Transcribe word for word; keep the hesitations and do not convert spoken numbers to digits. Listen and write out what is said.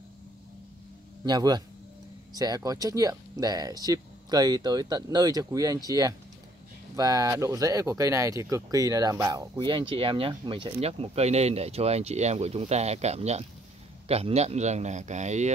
Nhà vườn sẽ có trách nhiệm để ship cây tới tận nơi cho quý anh chị em. Và độ rễ của cây này thì cực kỳ là đảm bảo quý anh chị em nhé. Mình sẽ nhấc một cây lên để cho anh chị em của chúng ta cảm nhận cảm nhận rằng là cái.